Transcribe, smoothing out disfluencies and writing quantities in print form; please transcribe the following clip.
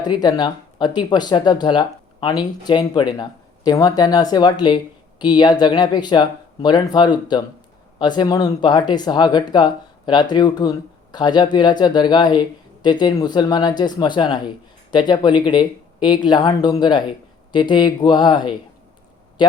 रात्री त्यांना अतिपश्चाताप झाला आणि चैन पडेना. तेव्हा त्यांना असे वाटले की या जगण्यापेक्षा मरण फार उत्तम. असे म्हणून पहाटे 6 घटका रात्री उठून खाजापीराचा दर्गा आहे, तेथे मुसलमानांचे स्मशान आहे. त्याच्या पलीकडे एक लहान डोंगर आहे, तेथे एक गुहा आहे. त्या.